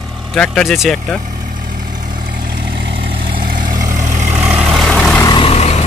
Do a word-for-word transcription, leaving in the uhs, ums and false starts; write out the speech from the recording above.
Tractor যাচ্ছে একটা।